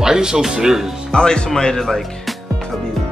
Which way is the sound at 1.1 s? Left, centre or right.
Left.